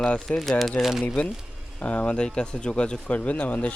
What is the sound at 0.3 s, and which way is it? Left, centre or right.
Speech, centre.